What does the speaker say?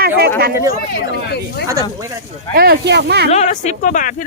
ใส่กัน เอาแต่ถุงไว้ก็ได้ เออเคี่ยวมาก โลละ10 กว่าบาทพี่